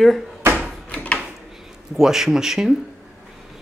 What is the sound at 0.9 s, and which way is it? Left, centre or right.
Drawer open or close, centre.